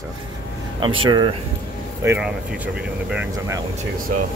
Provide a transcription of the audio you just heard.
I'm sure later on in the future I'll be doing the bearings on that one too. So.